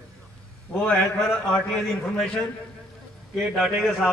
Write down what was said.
वो as per RTI information के डाटे के हिसाब।